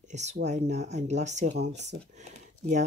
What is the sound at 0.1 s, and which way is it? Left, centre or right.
Speech, right.